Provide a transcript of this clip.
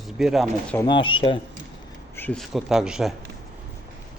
Zbieramy co nasze. Wszystko także.